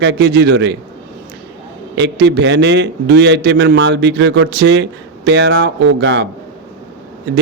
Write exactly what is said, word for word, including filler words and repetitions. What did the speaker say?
KG ধরে। একটি ভ্যানে দুই আইটেমের মাল বিক্রয় করছে, পেয়ারা ও গাব।